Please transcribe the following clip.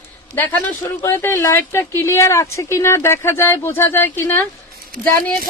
দেখানো শুরু করে দেয়। লাইভটা ক্লিয়ার আছে কিনা, দেখা যায় বোঝা যায় কিনা জানিয়ে।